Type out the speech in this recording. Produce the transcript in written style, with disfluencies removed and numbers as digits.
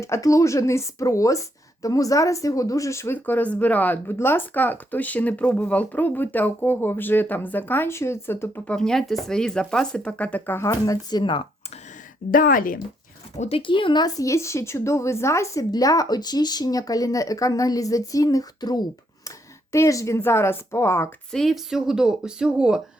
Отложенный спрос, тому зараз його дуже швидко розбирають. Будь ласка, хто ще не пробував, пробуйте, а у кого вже там заканчується, то поповняйте свої запаси, поки така гарна ціна. Далі. Отакий у нас є ще чудовий засіб для очищення каналізаційних труб. Теж він зараз по акції, всього.